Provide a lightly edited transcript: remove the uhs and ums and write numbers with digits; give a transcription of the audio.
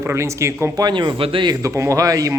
Управлінськими компаніями, веде їх, допомагає їм.